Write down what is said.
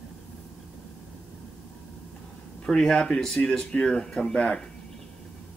Pretty happy to see this beer come back.